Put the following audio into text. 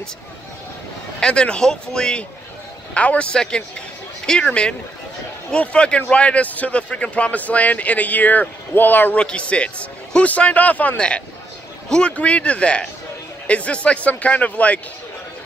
And then hopefully our second Peterman will fucking ride us to the freaking promised land in a year while our rookie sits. Who signed off on that? Who agreed to that? Is this like some kind of like